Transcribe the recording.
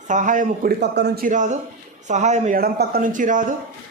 సహాయము కుడి పక్క నుంచి రాదు, సహాయం ఎడం పక్క నుంచి రాదు.